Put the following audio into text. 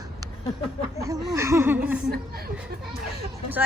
So,